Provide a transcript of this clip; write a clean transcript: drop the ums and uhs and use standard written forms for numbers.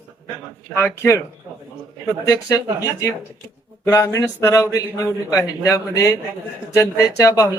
हा खेळ प्रत्यक्ष ही जी ग्रामीण स्तरावरील निवडणूक आहे, त्यामध्ये जनतेच्या भावना.